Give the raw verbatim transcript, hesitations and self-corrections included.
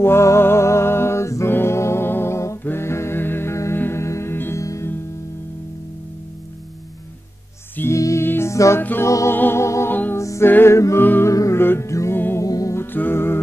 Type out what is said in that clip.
Sois en paix. Si Satan sème le doute,